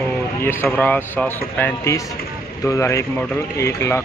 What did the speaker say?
और ये स्वराज 735 2001 मॉडल 1 लाख।